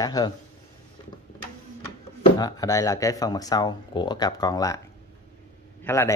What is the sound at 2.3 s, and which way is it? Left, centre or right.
Speech, centre.